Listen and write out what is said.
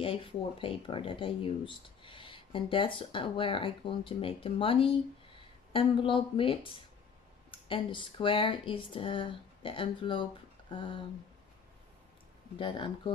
A4 paper that I used, and that's where I'm going to make the money envelope with, and the square is the envelope that I'm going.